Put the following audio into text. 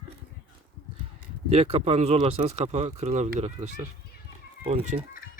Direkt kapağını zorlarsanız kapağı kırılabilir arkadaşlar. Onun için.